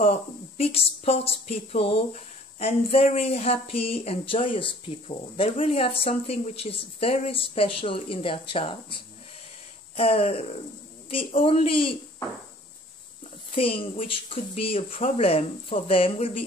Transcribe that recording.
Big sports people and very happy and joyous people. They really have something which is very special in their chart. The only thing which could be a problem for them will be